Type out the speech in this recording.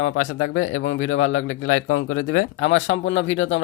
আমার পাশে থাকবে এবং ভিডিও ভালো লাগলে একটি লাইক কমেন্ট করে দিবে। আমার সম্পূর্ণ ভিডিও তোমরা।